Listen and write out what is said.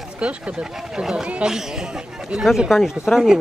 Скажешь, когда туда заходить? Скажу, конечно, сравнение.